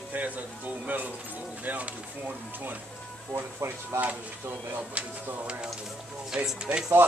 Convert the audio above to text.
Passed out the gold medal, it was down to 420. 420 survivors are still available. He's still around. And they thought.